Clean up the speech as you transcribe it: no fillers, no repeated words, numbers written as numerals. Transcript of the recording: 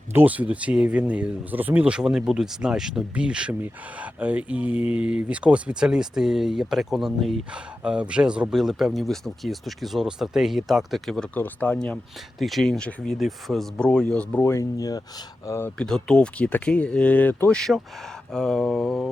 Досвіду цієї війни. Зрозуміло, що вони будуть значно більшими, і військові спеціалісти, я переконаний, вже зробили певні висновки з точки зору стратегії, тактики, використання тих чи інших видів зброї, озброєнь, підготовки, таке тощо.